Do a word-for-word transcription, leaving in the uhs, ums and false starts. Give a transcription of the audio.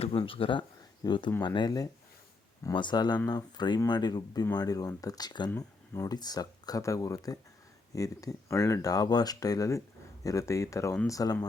ನಮಸ್ಕಾರ. ಇವತ್ತು ಮನೆಯಲ್ಲೇ ಮಸಾಲಾನ ಫ್ರೈ ಮಾಡಿ ರುಬ್ಬಿ ಮಾಡಿರುವಂಥ ಚಿಕನ್ನು ನೋಡಿ ಸಖತ್ತಾಗಿ ಬರುತ್ತೆ. ಈ ರೀತಿ ಒಳ್ಳೆ ಡಾಬಾ ಸ್ಟೈಲಲ್ಲಿ ಇರುತ್ತೆ. ಈ ಥರ ಒಂದು ಸಲ.